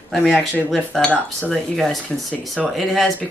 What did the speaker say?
Let me actually lift that up so that you guys can see. So it has